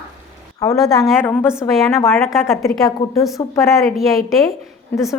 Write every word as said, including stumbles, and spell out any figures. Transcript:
அவ்வளோதாங்க, ரொம்ப சுவையான வாழைக்காய் கத்திரிக்காய் கூட்டு சூப்பராக ரெடி ஆகிட்டு. இந்த சுவை.